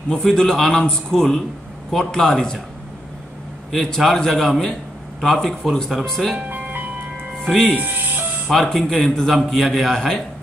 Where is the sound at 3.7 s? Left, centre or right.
Centre.